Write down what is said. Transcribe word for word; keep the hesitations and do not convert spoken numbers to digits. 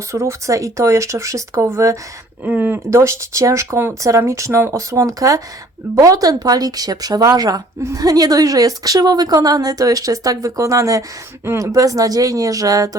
Surówce i to jeszcze wszystko w mm, dość ciężką ceramiczną osłonkę, bo ten palik się przeważa. Nie dość, że jest krzywo wykonany, to jeszcze jest tak wykonany mm, beznadziejnie, że to